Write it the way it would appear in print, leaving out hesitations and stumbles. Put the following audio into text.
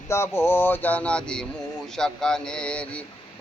ಭೋಜನದಿ ಮೂಷಕನೇರಿ.